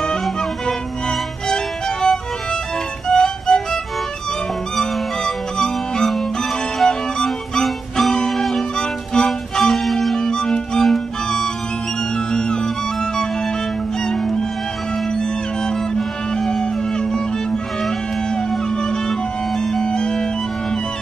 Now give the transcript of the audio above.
(no speech)